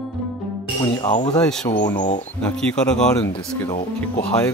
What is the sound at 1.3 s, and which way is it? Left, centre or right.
Speech, centre.